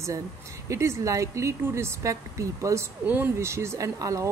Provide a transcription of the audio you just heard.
It is likely to respect people's own wishes and allow.